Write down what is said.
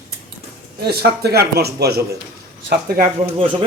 এই 7 থেকে 8 মাস বয়স হবে, 7 থেকে 8 মাস বয়স হবে।